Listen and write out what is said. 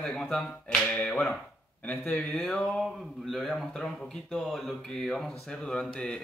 ¿Cómo están? Bueno, en este video les voy a mostrar un poquito lo que vamos a hacer durante